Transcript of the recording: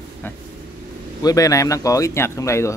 Đây. USB này em đang có ít nhạc trong đây rồi.